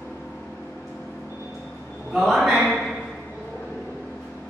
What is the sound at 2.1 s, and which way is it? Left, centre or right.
Speech, centre.